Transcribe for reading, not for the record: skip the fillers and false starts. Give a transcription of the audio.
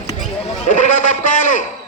ఎదురుగా తప్పుకోవాలి.